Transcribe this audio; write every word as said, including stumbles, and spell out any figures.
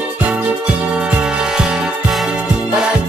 But I